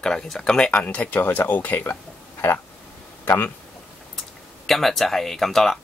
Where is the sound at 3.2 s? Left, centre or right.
Left.